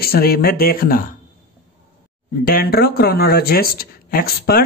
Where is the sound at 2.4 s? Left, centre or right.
Left.